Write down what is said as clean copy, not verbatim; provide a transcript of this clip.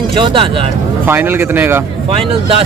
14,000। Final कितने का? Final 10।